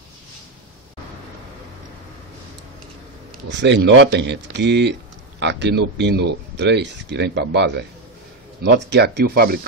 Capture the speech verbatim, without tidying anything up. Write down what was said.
Vocês notem, gente, que aqui no pino três, que vem para a base, note que aqui o fabricante